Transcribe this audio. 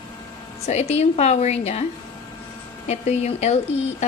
So, ito yung power niya. Ito yung